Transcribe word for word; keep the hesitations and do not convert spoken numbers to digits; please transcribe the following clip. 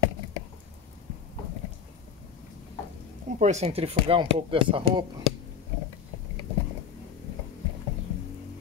Vamos pôr centrifugar um pouco dessa roupa.